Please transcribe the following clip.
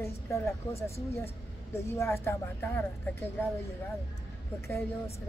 Registrar las cosas suyas, lo iba hasta matar, hasta qué grado he llegado. Porque Dios.